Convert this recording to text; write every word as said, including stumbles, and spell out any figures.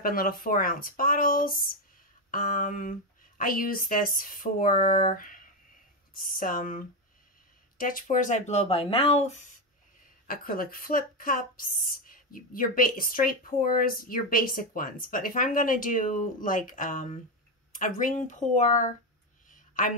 In little four ounce bottles. Um, I use this for some Dutch pours I blow by mouth, acrylic flip cups, your ba- straight pours, your basic ones. But if I'm gonna do like um, a ring pour, I'm